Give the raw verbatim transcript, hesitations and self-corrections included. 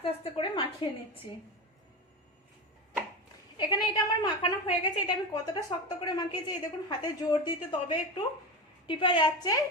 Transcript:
আস্তে আস্তে করে মাখিয়ে নিচ্ছি। এখানে এটা আমার মাখানো হয়ে গেছে। এটা আমি কতটা শক্ত করে মাখিয়েছি এই দেখুন, হাতে জোর দিতে তবে একটু টিপা যাচ্ছে।